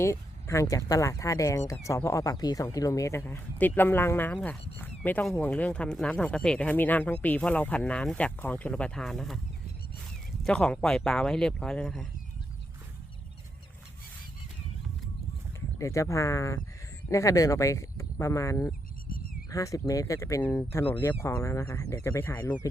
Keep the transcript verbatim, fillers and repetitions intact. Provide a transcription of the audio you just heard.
ห่างจากตลาดท่าแดงกับสพอปากพีสองกิโลเมตรนะคะ ติดลำรางน้ำค่ะ ไม่ต้องห่วงเรื่องทำน้ำทำเกษตรนะคะ มีน้ำทั้งปีเพราะเราผันน้ำจากคลองชลประทานนะคะ เจ้าของปล่อยปลาไว้ให้เรียบร้อยแล้วนะคะ เดี๋ยวจะพาเนี่ยค่ะเดินออกไปประมาณ ห้าสิบเมตร ก็จะเป็นถนนเลียบคลองแล้วนะคะ เดี๋ยวจะไปถ่ายรูปให้